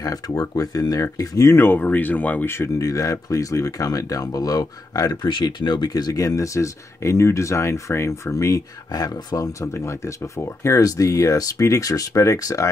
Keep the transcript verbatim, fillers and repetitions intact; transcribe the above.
Have to work with in there. If you know of a reason why we shouldn't do that, please leave a comment down below. I'd appreciate to know, because again, this is a new design frame for me. I haven't flown something like this before. Here is the uh, Spedix or Spedix. I